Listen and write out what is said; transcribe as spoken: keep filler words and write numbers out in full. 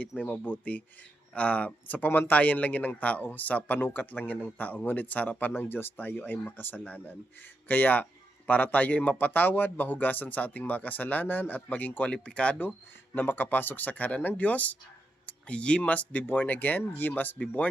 May mabuti. Uh, sa pamantayan lang yan ng tao, sa panukat lang yan ng tao, ngunit sa harapan ng Diyos tayo ay makasalanan. Kaya para tayo ay mapatawad, mahugasan sa ating mga kasalanan at maging kwalipikado na makapasok sa kaharian ng Diyos, ye must be born again, ye must be born.